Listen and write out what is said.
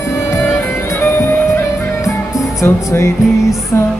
做找你衫。